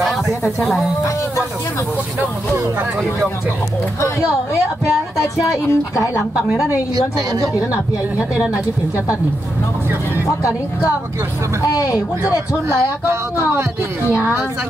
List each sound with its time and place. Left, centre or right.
0.0 s a sound: centre
5.2 s speech: left
12.6 s speech: right